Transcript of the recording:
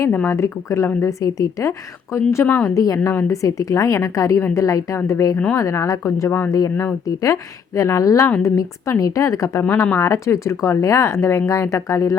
இந்த மாதிரி குக்கரில் வந்து சேர்த்திட்டு கொஞ்சமாக வந்து எண்ணெய் வந்து சேர்த்திக்கலாம். ஏன்னா கறி வந்து லைட்டாக வந்து வேகணும். அதனால் கொஞ்சமாக வந்து எண்ணெய் ஊற்றிட்டு இதை நல்லா வந்து மிக்ஸ் பண்ணிவிட்டு அதுக்கப்புறமா நம்ம அரைச்சி வச்சுருக்கோம் இல்லையா, அந்த வெங்காயம் தக்காளிலாம்.